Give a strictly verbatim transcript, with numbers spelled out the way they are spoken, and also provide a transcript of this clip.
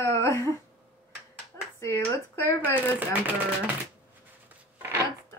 Let's see. Let's clarify this Emperor. That's